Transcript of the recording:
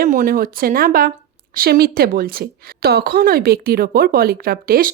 মনে হচ্ছে না বা সে মিথ্যে বলছে, তখন ওই ব্যক্তির ওপর পলিগ্রাফ টেস্ট।